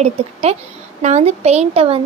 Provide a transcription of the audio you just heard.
எடுத்துக்கிட்டேன். நான் வந்து பெயிண்ட்டை வந்து.